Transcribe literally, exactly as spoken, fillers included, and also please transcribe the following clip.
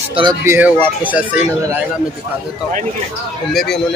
तरफ भी है, वो आपको शायद सही नज़र आएगा, मैं दिखा देता हूँ। उनमें भी उन्होंने।